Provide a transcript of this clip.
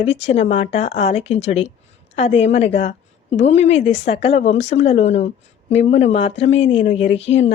సెలవిచ్చిన మాట ఆలకించుడి. అదేమనగా, భూమి మీది సకల వంశములలోనూ మిమ్మును మాత్రమే నేను ఎరిగి.